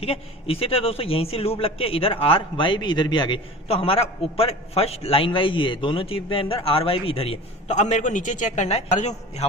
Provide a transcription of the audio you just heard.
ठीक है। इसी तरह दोस्तों यहीं से लूप लग के इधर RYB इधर भी आ गई, तो हमारा ऊपर first line wise ही है, दोनों चीज के अंदर RYB इधर ही है। तो अब मेरे को नीचे चेक करना है, जो।